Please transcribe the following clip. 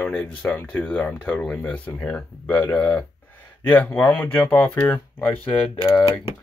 Donated something too that I'm totally missing here. But yeah, well, I'm gonna jump off here. Like I said,